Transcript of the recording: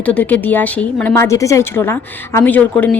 তোদেরকে দিয়ে আসি, মানে মা যেতে চাইছিল না, আমি জোর করে নিয়ে।